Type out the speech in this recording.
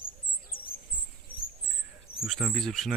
Już tam widzę przynajmniej.